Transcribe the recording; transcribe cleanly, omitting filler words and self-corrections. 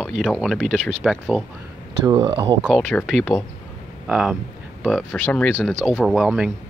You don't want to be disrespectful to a whole culture of people. But for some reason, it's overwhelming.